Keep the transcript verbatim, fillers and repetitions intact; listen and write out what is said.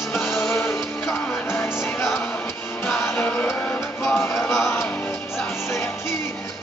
Malheureux comme un accident, malheureux mais pas vraiment. Ça c'est qui?